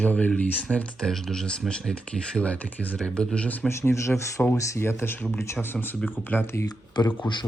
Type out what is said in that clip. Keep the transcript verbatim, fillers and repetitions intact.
Ліснер теж дуже смачний такий філетики з риби, дуже смачні вже в соусі. Я теж люблю часом собі купляти і перекушувати.